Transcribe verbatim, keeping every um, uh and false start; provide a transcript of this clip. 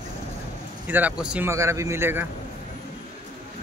इधर आपको सिम वगैरह भी मिलेगा।